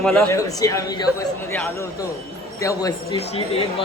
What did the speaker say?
मला. गेल्या वर्षी आम्ही ज्या बसमध्ये आलो होतो त्या बसची सीट एक.